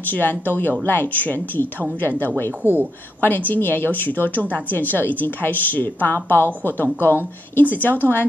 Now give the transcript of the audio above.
治安都有赖全体同仁的维护。花莲今年有许多重大建设已经开始发包或动工，因此交通安。